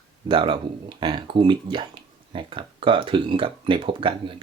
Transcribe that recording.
ดาวราหูคู่มิตรใหญ่นะครับ ก็ถึงกับในภพการเงิน